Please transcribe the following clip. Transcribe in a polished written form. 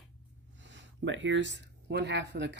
But here's one half of the